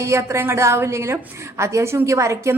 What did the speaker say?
അത്രയും അങ്ങോട്ട് ആവില്ലെങ്കിലും അത്യാവശ്യം എനിക്ക് വരയ്ക്കുന്ന.